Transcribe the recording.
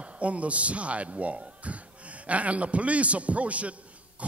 On the sidewalk. And the police approached it.